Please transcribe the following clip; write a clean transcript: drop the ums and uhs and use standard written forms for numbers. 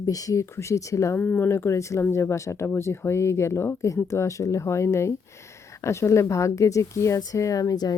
বেশি খুশি ছিলাম, মনে করেছিলাম যে বাসাটা বুঝি হয়েই গেল, কিন্তু আসলে হয় নাই। আসলে ভাগ্যে যে কি আছে আমি জানি।